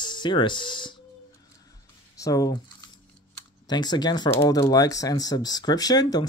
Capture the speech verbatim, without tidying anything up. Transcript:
Cirrus. So thanks again for all the likes and subscription. Don't